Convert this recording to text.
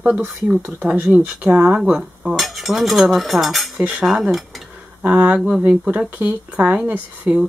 Do filtro, tá, gente? Que a água, ó, quando ela tá fechada, a água vem por aqui, cai nesse filtro.